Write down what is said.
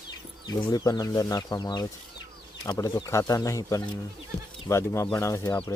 ડુંગળી પણ અંદર નાખવામાં આવે છે. આપણે તો ખાતા નહીં, પણ બાજુમાં બનાવે છે આપણે.